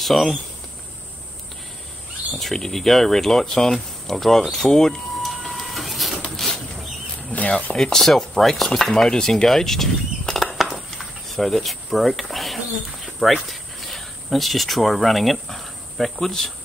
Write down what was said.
On. It's ready to go, red lights on. I'll drive it forward. Now it self brakes with the motors engaged. So that's braked. Let's just try running it backwards.